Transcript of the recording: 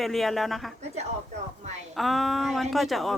เลียแล้วนะคะ ก็จะออกดอกใหม่ อ๋อ มันก็จะออก